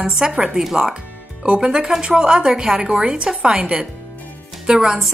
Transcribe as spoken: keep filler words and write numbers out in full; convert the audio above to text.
Separately block. Open the Control Other category to find it. The Run